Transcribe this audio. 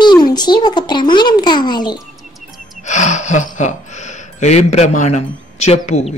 మీ నుంచి ఒక ప్రమాణం కావాలి. ఏం ప్రమాణం చెప్పు.